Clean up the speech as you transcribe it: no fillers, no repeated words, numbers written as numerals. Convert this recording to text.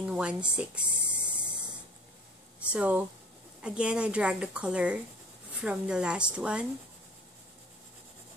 16. So again, I drag the color from the last one.